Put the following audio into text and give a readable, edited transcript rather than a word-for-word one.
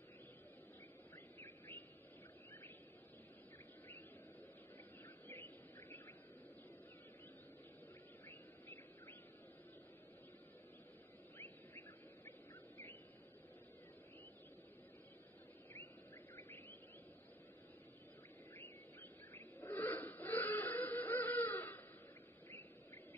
(no speech)